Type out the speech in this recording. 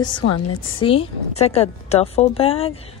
This one, let's see. It's like a duffel bag.